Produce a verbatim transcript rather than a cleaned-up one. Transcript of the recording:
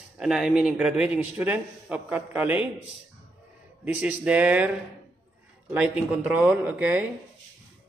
And I mean graduating student of C A T College. This is their lighting control, okay?